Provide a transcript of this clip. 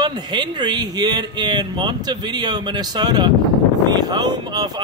Hendrie here in Montevideo, Minnesota, the home of